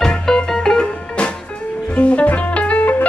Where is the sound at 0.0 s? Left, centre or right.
Centre.